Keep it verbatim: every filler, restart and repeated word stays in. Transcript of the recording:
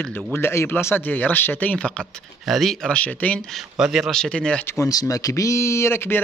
ولا اي بلاصة ديري رشتين فقط، هذه رشتين، وهذه الرشتين راح تكون سما كبيرة كبيرة.